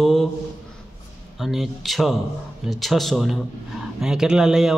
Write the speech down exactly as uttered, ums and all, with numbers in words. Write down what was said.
અને છ એટલે છસો, અને અહીંયા કેટલા લઈ આવવાના?